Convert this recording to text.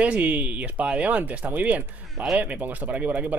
Y espada de diamante, está muy bien, ¿vale? Me pongo esto por aquí, por aquí, por